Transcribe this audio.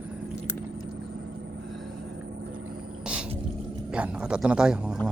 Yan, nakatatlo na tayo mga.